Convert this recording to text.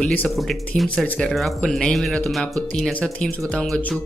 Fully supported theme search कर रहे हो, आपको नहीं मिल रहा, तो मैं आपको तीन ऐसा थीम्स बताऊंगा जो